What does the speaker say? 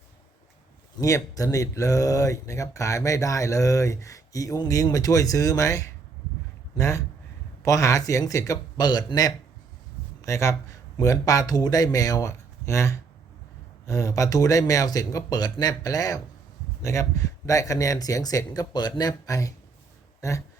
เงียบสนิทเลยนะครับ ขายไม่ได้เลย อีอุ้งอิงมาช่วยซื้อไหม นะ พอหาเสียงเสร็จก็เปิดแนบ นะครับ เหมือนปลาทูได้แมวอ่ะนะ ปลาทูได้แมวเสร็จก็เปิดแนบไปแล้ว นะครับ ได้คะแนนเสียงเสร็จก็เปิดแนบไป นะ